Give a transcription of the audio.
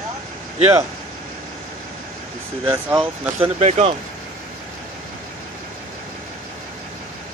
Yeah. You see that's off. Now turn it back on.